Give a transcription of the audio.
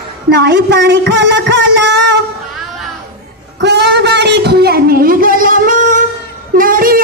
ନଈ ପାଣି ଖୋଲ ଖୋଲ, କୋଉ ବାଡ଼ି ଖିଆ ନେଇଗଲା ମୋ। ନଡ଼ିଆ।